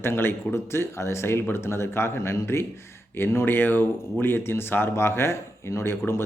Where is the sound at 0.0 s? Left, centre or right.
Left.